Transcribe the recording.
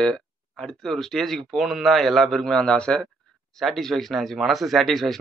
அடுத்து ஒரு ஸ்டேஜுக்கு போகணுன்னு தான் எல்லா பேருக்குமே அந்த ஆசை. சாட்டிஸ்ஃபேக்ஷன் ஆச்சு, மனசு சாட்டிஸ்ஃபேக்ஷன்.